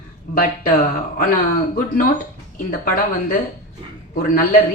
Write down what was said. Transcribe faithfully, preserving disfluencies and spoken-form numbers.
But on a good note, இந்த படம் வந்து ஒரு நல்ல.